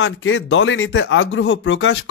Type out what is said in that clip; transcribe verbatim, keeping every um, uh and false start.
কে দলে নিতে আগ্রহ প্রকাশ।